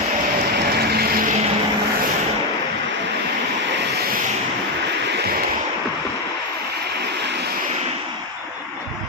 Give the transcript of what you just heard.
(no speech)